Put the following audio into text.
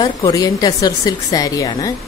Korean tussar silk സാരിയാണ്.